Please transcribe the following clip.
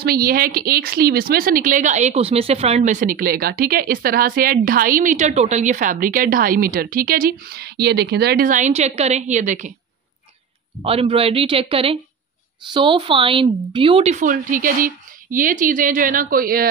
इसमें यह है कि एक स्लीव इसमें से निकलेगा, एक उसमें से फ्रंट में से निकलेगा, ठीक है। इस तरह से है, 2.5 मीटर टोटल ये फैब्रिक है, 2.5 मीटर, ठीक है जी। ये देखें ज़रा डिज़ाइन चेक करें, ये देखें और एम्ब्रॉयडरी चेक करें, so fine beautiful, ठीक है जी। ये चीज़ें जो है ना कोई।